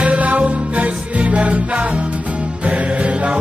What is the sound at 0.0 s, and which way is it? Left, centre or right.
Music, right.